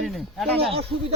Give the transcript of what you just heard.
কোনো অসুবিধা।